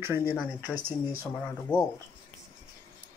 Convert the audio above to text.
Trending and interesting news from around the world.